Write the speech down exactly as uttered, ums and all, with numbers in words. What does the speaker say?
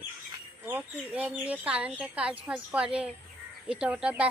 ও কি এমনি কারেন্টের কাজ ফাজ করে, এটা ওটা।